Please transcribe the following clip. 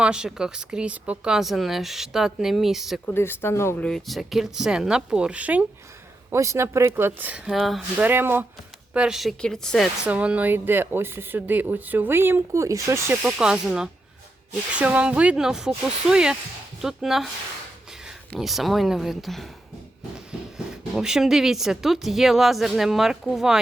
Машиках скрізь показане штатне місце, куди встановлюється кільце на поршень. Ось, наприклад, беремо перше кільце, це воно йде ось сюди, у цю виїмку. І що ще показано? Якщо вам видно, фокусує тут на... Мені самої не видно. В общем, дивіться, тут є лазерне маркування.